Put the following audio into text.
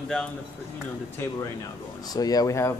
Down the table right now going on. So yeah, we have.